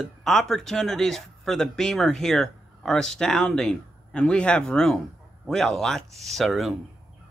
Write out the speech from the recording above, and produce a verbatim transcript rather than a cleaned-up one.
Opportunities for the Beamer here are astounding, and we have room. We have lots of room.